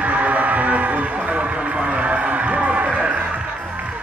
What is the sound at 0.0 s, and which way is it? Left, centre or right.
Music, right.